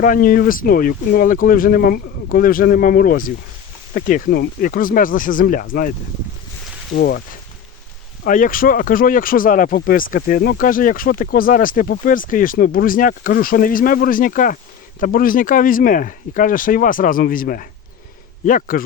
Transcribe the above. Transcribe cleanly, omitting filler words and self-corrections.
Ранньою весною, ну, але коли вже нема морозів. Таких, ну, як розмерзлася земля, знаєте. От. А кажу, якщо зараз попирскати? Ну, каже, якщо тако зараз ти попирскаєш, ну, борозняк, кажу, що не візьме борозняка, та борозняка візьме. І каже, що і вас разом візьме. Як кажу?